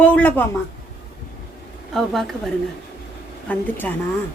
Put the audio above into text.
உள்ள போம்மா. அவ பார்க்க பாருங்க, வந்துட்டானா?